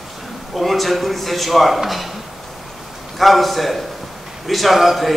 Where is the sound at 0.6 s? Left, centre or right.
Centre.